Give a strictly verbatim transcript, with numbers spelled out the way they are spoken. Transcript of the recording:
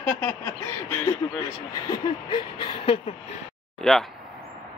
Ya.